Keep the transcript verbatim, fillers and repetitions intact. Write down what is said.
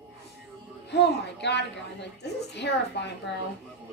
Oh my god, guys, like, this is terrifying, bro.